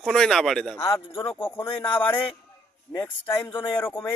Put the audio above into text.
কখনোই না বাড়ে দাম। আর যেন কখনোই না বাড়ে, নেক্সট টাইম যেন এরকমই।